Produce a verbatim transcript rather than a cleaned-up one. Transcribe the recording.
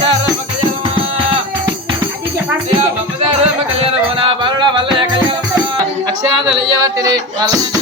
కళ్యాణమా కళ్యాణమా బాలుడ Vallayya కళ్యాణమా అక్షరాంతలయ్యవట్టిరి.